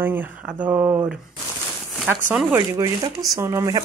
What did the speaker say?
Adoro. Tá com sono, gordinho? Gordinho tá com sono. A mãe.